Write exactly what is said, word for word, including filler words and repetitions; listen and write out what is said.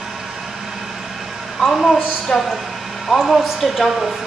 Almost double, almost a double.